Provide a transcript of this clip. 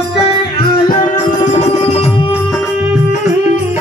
के आलम।